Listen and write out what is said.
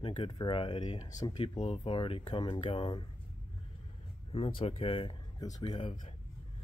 And a good variety. Some people have already come and gone, and that's okay, because we have